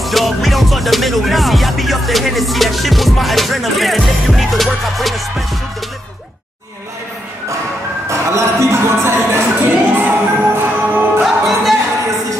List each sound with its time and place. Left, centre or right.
0.0 s music: centre
8.1 s music: right
11.2 s music: centre